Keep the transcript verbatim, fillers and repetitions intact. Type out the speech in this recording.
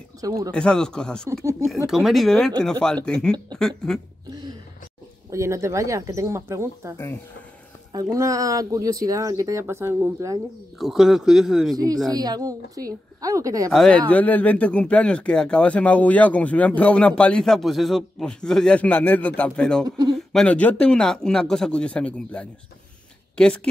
Seguro. Esas dos cosas. Comer y beber, que no falten. Oye, no te vayas, que tengo más preguntas. ¿Alguna curiosidad que te haya pasado en cumpleaños? Cosas curiosas de mi cumpleaños. sí, Sí, algún, sí. Algo que te haya pasado. A ver, yo el del veinte cumpleaños que acabase magullado, como si me hubieran pegado una paliza, pues eso, pues eso ya es una anécdota, pero... Bueno, yo tengo una, una cosa curiosa de mi cumpleaños, que es que